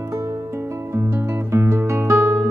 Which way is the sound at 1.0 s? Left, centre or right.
Right.